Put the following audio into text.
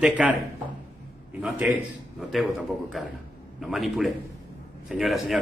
Carga. Y no atees, no tengo tampoco carga. No manipulé. Señora, señor.